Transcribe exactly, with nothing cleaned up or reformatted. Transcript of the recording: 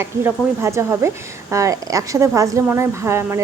একই রকমই ভাজা হবে। আর একসাথে ভাজলে মনে হয় মানে।